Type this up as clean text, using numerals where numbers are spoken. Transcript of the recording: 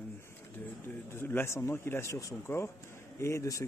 l'ascendant qu'il a sur son corps et de ce